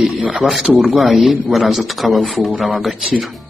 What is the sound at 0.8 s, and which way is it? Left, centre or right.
Speech, centre.